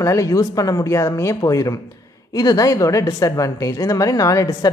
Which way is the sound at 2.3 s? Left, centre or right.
Left.